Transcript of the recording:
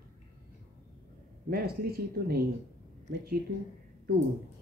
मैं असली चीतू नहीं हूँ, मैं चीतू 2 हूँ।